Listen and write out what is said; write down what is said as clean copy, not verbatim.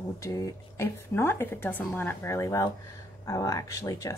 Will do, if not, if it doesn't line up really well, I will actually just